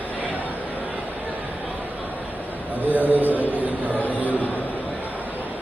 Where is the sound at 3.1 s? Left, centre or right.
Right.